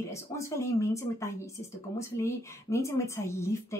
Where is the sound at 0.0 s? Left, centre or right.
Centre.